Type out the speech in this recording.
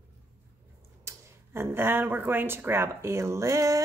And then we're going to grab a lid.